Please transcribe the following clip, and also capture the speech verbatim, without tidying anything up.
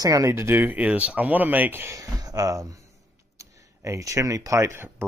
Thing I need to do is I want to make um, a chimney pipe.